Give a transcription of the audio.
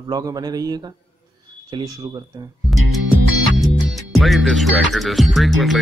Vlog में बने रहिएगा। चलिए शुरू करते हैं। Played this record as frequently.